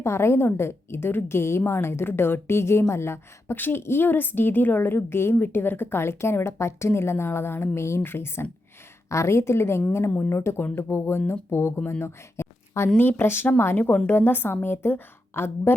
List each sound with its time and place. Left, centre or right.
0.0 s a woman's voice: left
9.0 s a woman's voice: left